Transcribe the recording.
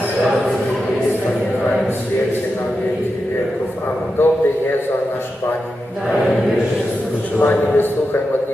Świecie na wieki wieków. Amen. Dobry Jezu, nasz Panie. Panie, wysłuchaj modlitwy.